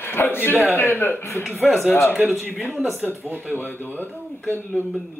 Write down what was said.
في التلفاز هادشي كانوا تيبينوا الناس تتفوتي وهذا وهذا، وكان من.